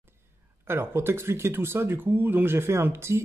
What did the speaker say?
Alors pour t'expliquer tout ça, du coup, donc j'ai fait un petit